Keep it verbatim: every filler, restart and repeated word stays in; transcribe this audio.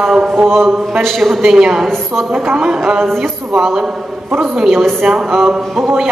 О першій годині з сотниками, з'ясували, порозумілися. Було.